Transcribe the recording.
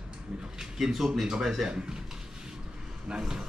ກິນຊຸບນີ້ເຂົ້າໄປແຊບ. ນັ່ງ